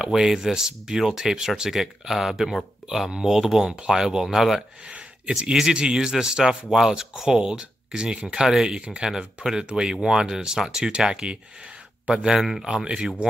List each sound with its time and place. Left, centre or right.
0.0 s speech: centre
4.8 s a sound: centre
5.4 s speech: centre
12.1 s speech: centre
12.4 s speech: centre
12.6 s speech: centre